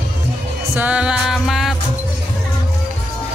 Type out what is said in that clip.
Selamat.